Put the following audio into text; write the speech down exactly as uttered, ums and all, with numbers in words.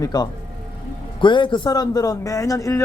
왜 그 사람들은 매년 일 년